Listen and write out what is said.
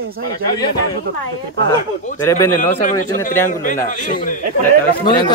Para acá viene. Ajá. Pero es venenosa porque tiene triángulo en la cabeza. Triángulo.